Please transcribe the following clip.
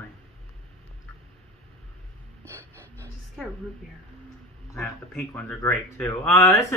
Just get root beer. Yeah, the pink ones are great too. This